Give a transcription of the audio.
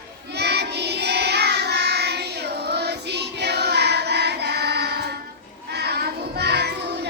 નથી રે આ વાણિયો શીખ્યો આવા દાવ. આગુ પાછું.